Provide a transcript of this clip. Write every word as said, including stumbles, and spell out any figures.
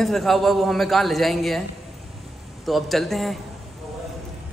रखा हुआ वो हमें कहाँ ले जाएंगे, तो अब चलते हैं।